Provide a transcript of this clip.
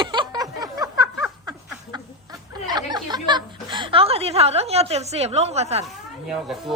ยังคลิปอยู่ เอากะสิเฒ่าต้องเหี่ยวเต็มเสียบลงว่าซั่น เหี่ยวกับตัว